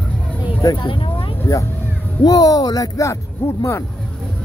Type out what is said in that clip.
Thank you. Yeah. Whoa, like that. Good man.